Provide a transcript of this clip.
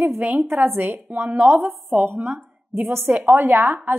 Ele vem trazer uma nova forma de você olhar a